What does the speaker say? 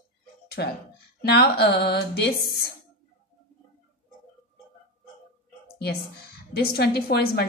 12. Now this 24 is